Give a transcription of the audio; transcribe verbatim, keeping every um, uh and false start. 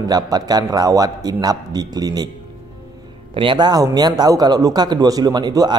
Mendapatkan rawat inap di klinik. Ternyata Hongnian tahu kalau luka kedua siluman itu.